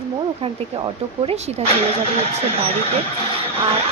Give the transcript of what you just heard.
মোড়, ওখান থেকে অটো করে সিধা চলে যাবো হচ্ছে বাড়িতে। আর